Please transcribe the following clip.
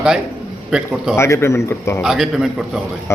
টাকায় পেড করতে হবে। আগে পেমেন্ট করতে হবে। আগে পেমেন্ট করতে হবে।